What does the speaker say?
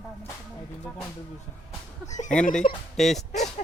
എങ്ങനെയുണ്ട് ടേസ്റ്റ്?